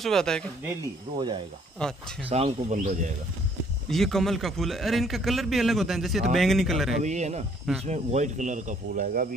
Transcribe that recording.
सुबह आता है क्या? डेली रोज आएगा। अच्छा। शाम को बंद हो जाएगा। ये कमल का फूल है। अरे इनका कलर भी अलग होता है, जैसे तो बैंगनी कलर है। अभी ये है ना, इसमें व्हाइट कलर का फूल आएगा। अभी।